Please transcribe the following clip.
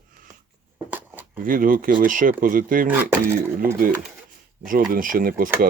Відгуки лише позитивні, і люди жоден ще не поскаржився.